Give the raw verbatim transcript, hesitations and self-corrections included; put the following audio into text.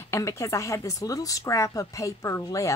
And because I had this little scrap of paper left,